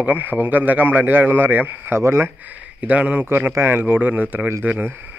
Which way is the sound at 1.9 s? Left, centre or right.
Right.